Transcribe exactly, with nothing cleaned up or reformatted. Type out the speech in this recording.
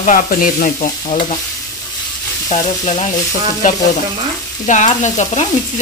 Of பண்ணிடணும் இப்போ, அவ்வளோதான். கருவேப்பிலலாம் லேசாக சுட்டா போதும். இது ஆறுனதுக்கப்புறம் மிக்சி.